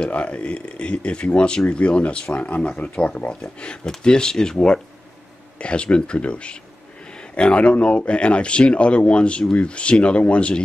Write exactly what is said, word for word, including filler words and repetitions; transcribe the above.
I, if he wants to reveal them, that's fine. I'm not gonna talk about that. But this is what has been produced. And I don't know, and I've seen other ones, we've seen other ones that he